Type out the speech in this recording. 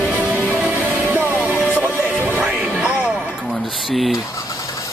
Going to see.